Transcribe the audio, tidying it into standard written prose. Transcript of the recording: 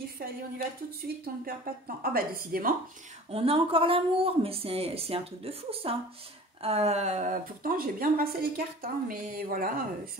Allez, on y va tout de suite, on ne perd pas de temps. Ah bah décidément, on a encore l'amour, mais c'est un truc de fou ça. Pourtant, j'ai bien brassé les cartes, hein, mais voilà, ça.